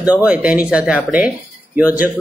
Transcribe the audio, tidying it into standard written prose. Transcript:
હોય તેની સાથે આપણે યોજક.